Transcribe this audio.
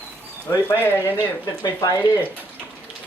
เฮ้ยเป้ใจเย็นดิปิดไฟดิ